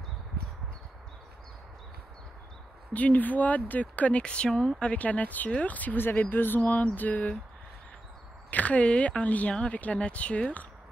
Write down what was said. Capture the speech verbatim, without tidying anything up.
D'une voie de connexion avec la nature, si vous avez besoin de créer un lien avec la nature.